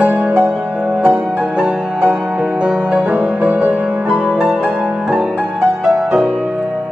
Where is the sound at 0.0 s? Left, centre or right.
Right.